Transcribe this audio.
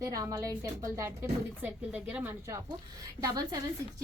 రామాలయం టెంపుల్ దాటితే పునీత్ సర్కిల్ దగ్గర మన షాపు. 7760.